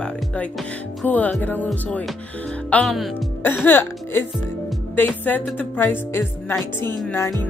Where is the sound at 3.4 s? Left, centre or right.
Left.